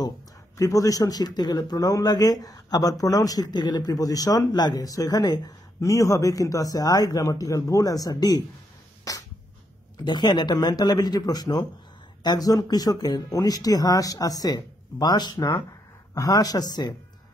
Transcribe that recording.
Preposition শিখতে গেলে pronoun লাগে, আবার প্রোনাউন শিখতে গেলে প্রিপোজিশন লাগে। সো এখানে মি হবে, কিন্তু আছে I, grammatical ভুল, অ্যান্সার ডি। দেখেন, একটা মেন্টাল অ্যাবিলিটি প্রশ্ন। একজন কৃষকের 19টি হাঁস আছে, বাঁশ না হাঁস আছে।